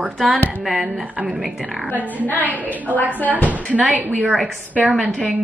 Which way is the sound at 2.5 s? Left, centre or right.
Right.